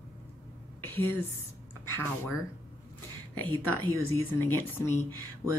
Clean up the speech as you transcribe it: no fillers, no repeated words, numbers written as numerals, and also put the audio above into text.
His power that he thought he was using against me was